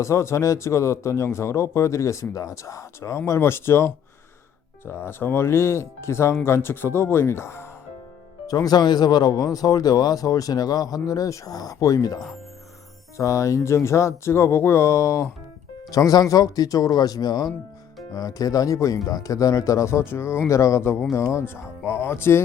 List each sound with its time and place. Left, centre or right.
0.0 s speech: left
8.4 s speech: left
13.1 s speech: left
15.9 s speech: left
18.1 s speech: left